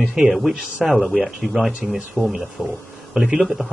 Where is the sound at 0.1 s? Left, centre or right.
Centre.